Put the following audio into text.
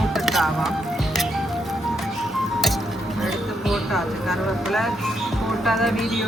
போட்டுட்டாவாம். எடுத்து போட்டாச்சு. கருவேப்பிலை போட்டாதான் வீடியோ.